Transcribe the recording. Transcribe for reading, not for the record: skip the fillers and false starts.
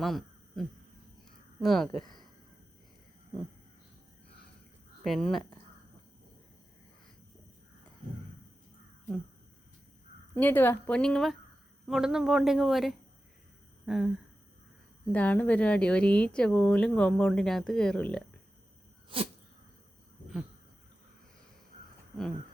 ഇത് നോക്ക്, പെണ്ണ്. ഇങ്ങോട്ട് വാ പൊന്നിങ്ങ് വാ, ഇങ്ങോട്ടൊന്നും പോണ്ടെങ്കിൽ പോരെ. ആ, ഇതാണ് പരിപാടി. ഒരീച്ച പോലും കോമ്പൗണ്ടിനകത്ത് കയറില്ല.